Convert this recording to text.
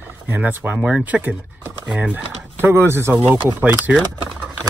And that's why I'm wearing chicken. And Togo's is a local place here.